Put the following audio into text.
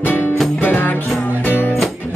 But I can't.